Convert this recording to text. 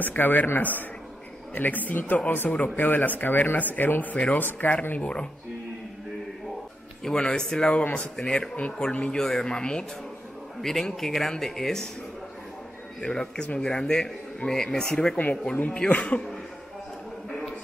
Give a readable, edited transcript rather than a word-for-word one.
Cavernas. El extinto oso europeo de las cavernas era un feroz carnívoro. Y bueno, de este lado vamos a tener un colmillo de mamut. Miren qué grande es. De verdad que es muy grande. Me sirve como columpio.